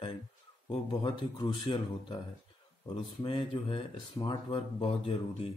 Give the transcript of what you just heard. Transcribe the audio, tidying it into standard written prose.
Time, वो बहुत ही crucial होता है और उसमें जो है स्मार्ट वर्क बहुत ज़रूरी।